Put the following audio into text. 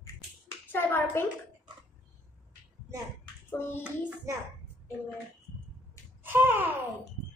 Should I borrow pink? No. Please? No. Anyway. Hey!